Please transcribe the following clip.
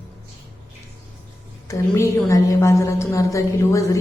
तर मी घेऊन आली आहे बाजारातून अर्धा किलो वजरी.